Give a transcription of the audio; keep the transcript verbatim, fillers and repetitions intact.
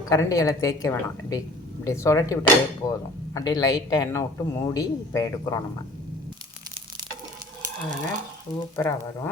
கரண்டியால் தேய்க்க வேணாம், இப்படி இப்படி சுழட்டி விட்டாலே போதும். அப்படியே லைட்டாக எண்ணெய் விட்டு மூடி இப்போ எடுக்கிறோம் நம்ம. பாருங்க, சூப்பராக வரும்.